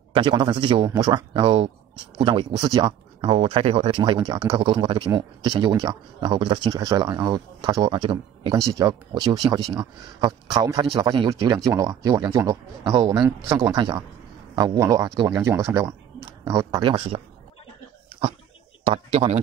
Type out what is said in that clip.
感谢广东粉丝继续魔术啊，然后故障为54G 啊，然后我拆开以后，它的屏幕还有问题啊，跟客户沟通过，它的屏幕之前就有问题啊，然后不知道是进水还是摔了啊，然后他说啊这个没关系，只要我修信号就行啊。好，卡我们插进去了，发现只有2G 网络啊，只有2G 网络，然后我们上个网看一下啊，啊无网络啊，这个2G 网络上不了网，然后打个电话试一下，好，打电话没问题。